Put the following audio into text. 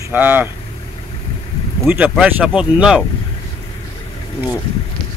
With the price support now,